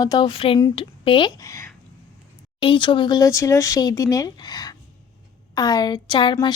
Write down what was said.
মতো ফ্রেন্ড পেয়ে। এই ছবিগুলো ছিল সেই দিনের। আর 4 মাস।